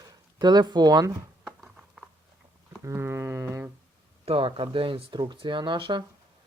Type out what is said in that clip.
Телефон. Так, а де інструкція наша?